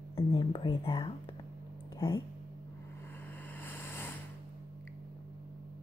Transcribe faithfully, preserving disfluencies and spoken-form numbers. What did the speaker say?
and then breathe out, okay?